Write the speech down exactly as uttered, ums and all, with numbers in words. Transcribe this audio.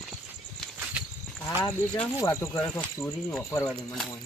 હા, બે જણા શું વાતો કરે? કોક ચોરીની ઓફર દે મને.